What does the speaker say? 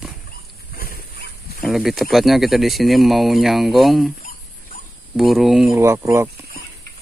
Lebih tepatnya kita di sini mau nyanggong burung ruak-ruak.